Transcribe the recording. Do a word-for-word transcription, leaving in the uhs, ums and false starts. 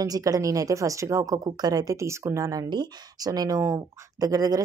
Friends, ఇక్కడ నేనైతే ఫస్ట్గా ఒక కుక్కర్ అయితే తీసుకున్నానండి. సో నేను దగ్గర దగ్గర.